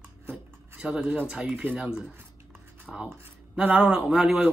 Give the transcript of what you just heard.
对，削出来就像柴鱼片这样子。好，那然后呢，我们要另外一个。